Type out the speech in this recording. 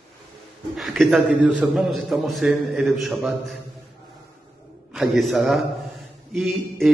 ¿Qué tal, queridos hermanos? Estamos en Erev Shabbat Hayé Sará y